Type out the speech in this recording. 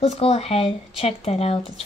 Let's go ahead, check that out. It's